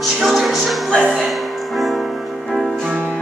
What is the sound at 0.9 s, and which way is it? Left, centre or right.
Music, centre.